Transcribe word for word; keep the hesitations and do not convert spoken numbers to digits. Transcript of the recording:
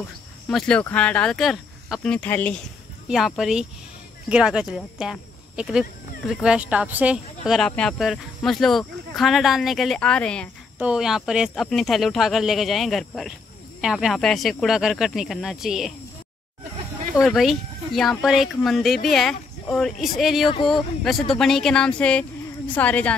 मछलियों को खाना डालकर अपनी थैली यहाँ पर ही गिरा कर चले जाते हैं। एक रिक्वेस्ट आपसे, अगर आप यहाँ पर मछलियों को खाना डालने के लिए आ रहे हैं तो यहाँ पर अपनी थैली उठा कर लेकर जाएं घर पर। यहाँ पे यहाँ पर ऐसे कूड़ा करकट नहीं करना चाहिए। और भाई यहाँ पर एक मंदिर भी है और इस एरिया को वैसे तो बनी के नाम से सारे जान।